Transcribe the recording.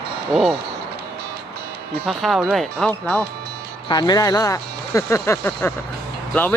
โอ้ มีผ้าข้าวด้วย เอ้า เราผ่านไม่ได้แล้วล่ะ เราไม่